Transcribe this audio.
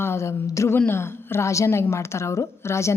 ಧ್ರುವನ ರಾಜನಾಗಿ ಮಾಡ್ತಾರೆ ಅವರು. ರಾಜ.